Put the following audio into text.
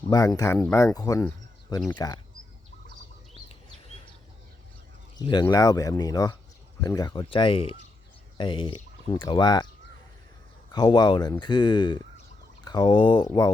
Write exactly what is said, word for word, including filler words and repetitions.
บางท่านบางคนเพิ่นกะ เรื่องราวแบบนี้เนาะเพิ่นก็เข้าใจ ไอ้เพิ่นก็ว่า เขาเว้านั่นคือ เขาเว้า